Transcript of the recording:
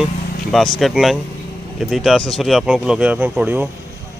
Basket ନାହିଁ। ଏ ଦୁଇଟା ଆସେସରି ଆପଣଙ୍କୁ ଲଗାଇବା ପାଇଁ ପଡ଼ିବ।